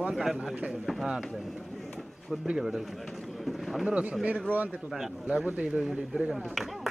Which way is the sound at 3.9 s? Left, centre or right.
Right.